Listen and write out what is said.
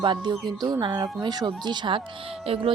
বাদ দিয়েও কিন্তু নানা রকমের সবজি, শাক এগুলো।